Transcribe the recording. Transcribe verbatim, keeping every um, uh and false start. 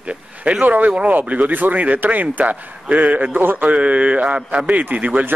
E loro avevano l'obbligo di fornire trenta eh, eh, abeti di quel